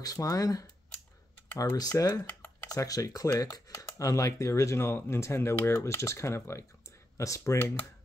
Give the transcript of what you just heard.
Works fine. R reset. It's actually a click, unlike the original Nintendo where it was just kind of like a spring.